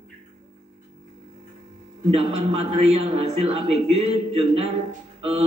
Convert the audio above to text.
Endapan material hasil APG dengan.